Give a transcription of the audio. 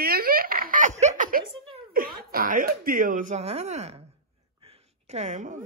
Ai, meu Deus, para. Calma.